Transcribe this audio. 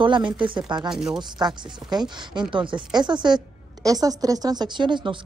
Solamente se pagan los taxes, ¿ok? Entonces, esas tres transacciones nos